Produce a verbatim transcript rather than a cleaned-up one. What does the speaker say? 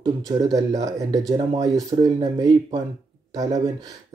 ചെറുതല്ല. എന്റെ ജനമായ ഇസ്രായേലിനെ മേയ്പ്പാൻ തലവൻ.